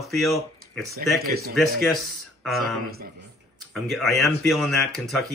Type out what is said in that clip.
Feel. It's thick, it's viscous. I am feeling that Kentucky.